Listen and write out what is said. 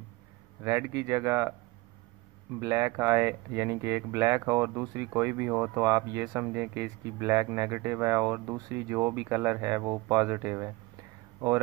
Red की जगह black आए, यानी कि एक ब्लैक हो और दूसरी कोई भी हो, तो आप ये समझें कि इसकी ब्लैक नेगेटिव है और दूसरी जो भी कलर है वो पॉजिटिव है। और।